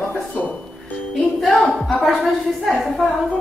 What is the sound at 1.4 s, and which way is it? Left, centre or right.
A woman's voice, centre.